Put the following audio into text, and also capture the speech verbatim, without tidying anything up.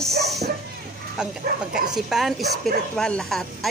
Pang, pagkaisipan, spiritual, lahat.